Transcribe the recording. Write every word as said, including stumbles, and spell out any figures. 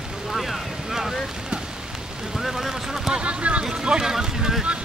Lewa, lewa, lewa, szeroko.